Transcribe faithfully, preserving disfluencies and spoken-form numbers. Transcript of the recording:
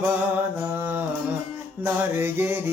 Bana nar.